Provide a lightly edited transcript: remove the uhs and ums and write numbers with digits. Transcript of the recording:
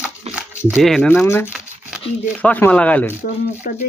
দে না না মানে কি দে? চশমা লাগাইলেন। তোর মুখটা।